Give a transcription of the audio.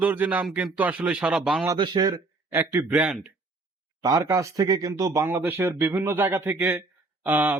দর্জি নাম কিন্তু আসলে সারা বাংলাদেশের একটি ব্র্যান্ড। তার কাছ থেকে কিন্তু বাংলাদেশের বিভিন্ন জায়গা থেকে।